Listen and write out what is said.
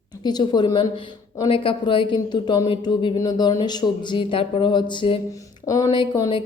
কিছু পরিমাণ। অনেক আপুরাই কিন্তু টমেটো, বিভিন্ন ধরনের সবজি, তারপরে হচ্ছে অনেক অনেক।